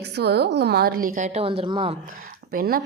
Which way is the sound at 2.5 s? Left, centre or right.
Right.